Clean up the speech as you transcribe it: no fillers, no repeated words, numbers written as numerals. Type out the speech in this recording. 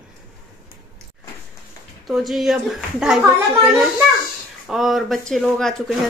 तो जी अब 2:30 बज चुके हैं और बच्चे लोग आ चुके हैं।